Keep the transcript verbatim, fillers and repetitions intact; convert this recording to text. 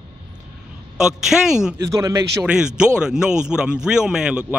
A king is gonna make sure that his daughter knows what a real man look like.